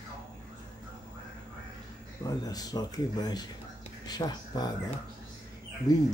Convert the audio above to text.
Olha só que imagem charpada, ó. Linda.